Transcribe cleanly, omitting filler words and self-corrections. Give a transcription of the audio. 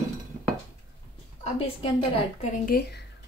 अब इसके अंदर ऐड करेंगे।